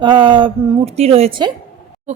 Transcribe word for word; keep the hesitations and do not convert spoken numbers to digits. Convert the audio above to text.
মূর্তি রয়েছে।